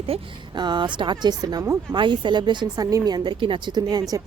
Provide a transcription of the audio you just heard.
అయితే స్టార్ట్ చేస్తున్నాము. మా ఈ సెలబ్రేషన్స్ అన్నీ మీ అందరికీ నచ్చుతున్నాయని చెప్పి.